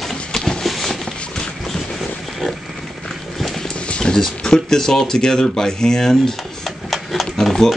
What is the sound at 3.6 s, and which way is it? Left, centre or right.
Speech, centre.